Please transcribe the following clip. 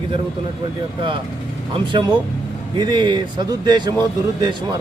జరుగుతున్నటువంటి యొక్క అంశము ఇది. సదుద్దేశమో దురుద్దేశమో.